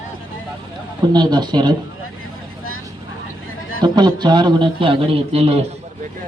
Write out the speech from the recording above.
पुन्हा एकदा शरद. तब्बल 4 गुणाची आघाडी घेतलेली आहे.